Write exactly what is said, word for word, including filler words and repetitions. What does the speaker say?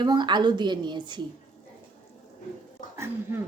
এবং আলু দিয়ে নিয়েছি। হুম।